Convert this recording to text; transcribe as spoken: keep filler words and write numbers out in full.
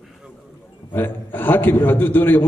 Ha kibro hadduu doonayo.